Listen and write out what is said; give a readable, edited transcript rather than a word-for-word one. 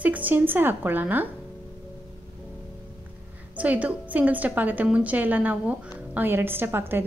6 ಚೈನ್ಸೇ ಹಾಕ್ಕೊಳ್ಳೋಣ. ಸೊ ಇದು single step ಆಗುತ್ತೆ. ಮುಂಚೆ ಎಲ್ಲ ನಾವು 2 ಸ್ಟೆಪ್ ಹಾಕ್ತಾಯಿದ್ವಿ.